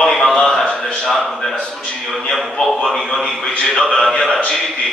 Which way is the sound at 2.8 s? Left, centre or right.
Centre.